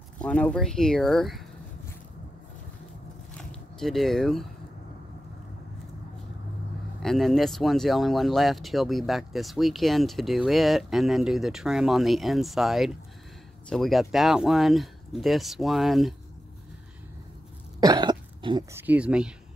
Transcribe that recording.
One over here to do. And then this one's the only one left. He'll be back this weekend to do it and then do the trim on the inside. So we got that one, this one, excuse me.